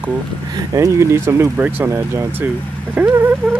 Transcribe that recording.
And you need some new brakes on that John too.